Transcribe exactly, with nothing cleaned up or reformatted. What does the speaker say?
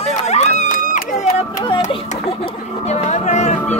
Que la profe. Yo me voy a probar.